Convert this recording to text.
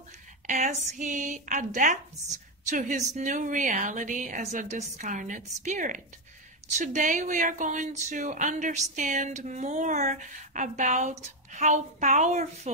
as he adapts to his new reality as a discarnate spirit. Today we are going to understand more about how powerful